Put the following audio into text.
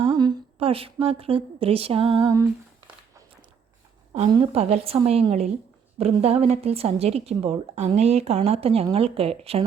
പഷ്മകൃദൃശാം. അങ്ങ് പകൽ സമയങ്ങളിൽ വൃന്ദാവനത്തിൽ സഞ്ചരിക്കുമ്പോൾ അങ്ങയെ കാണാത്ത ഞങ്ങൾക്ക്.